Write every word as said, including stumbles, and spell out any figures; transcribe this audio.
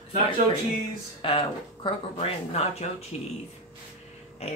Nacho cheese. Uh, Kroger brand nacho cheese.